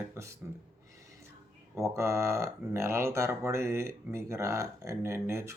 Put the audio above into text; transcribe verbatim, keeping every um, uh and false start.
నేర్పిస్తుంది. ఒక నెలల తరబడి మీకు రా నేర్చు.